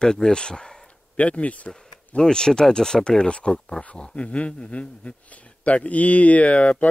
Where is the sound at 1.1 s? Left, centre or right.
Left.